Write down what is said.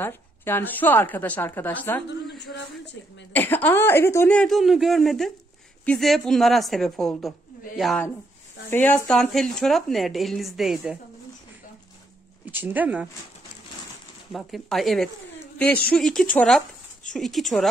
Yani şu arkadaş arkadaşlar. Asıl Duru'nun çorabını çekmedi. Aa evet, o nerede, onu görmedim. Bize bunlara sebep oldu. Yani. Beyaz dantelli çorap nerede? Elinizdeydi. Sanırım şurada. İçinde mi? Bakayım. Ay evet. Ve şu iki çorap, şu iki çorap.